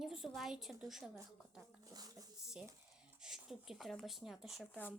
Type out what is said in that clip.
Взуваються дуже легко. Так, тут ці штуки треба зняти, щоб прям.